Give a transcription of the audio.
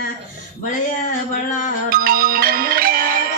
ಬಳೆಯ ಬಳ್ಳಾರವ್ರ ಅಂಗಡ್ಯಾಗ.